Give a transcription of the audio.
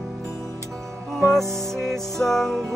Masih sanggup.